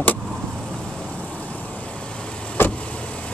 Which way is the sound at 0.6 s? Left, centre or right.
Centre.